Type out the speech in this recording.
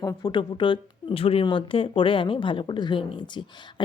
ফুটো ফুটো ঝুড়ির মধ্যে করে আমি ভালো করে ধুয়ে নিয়েছি। আর।